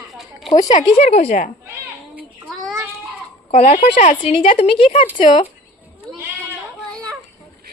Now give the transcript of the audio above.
খোসা? কিসের খোসা? কলার খোসা। শ্রীনিজা, তুমি কি খাচ্ছ?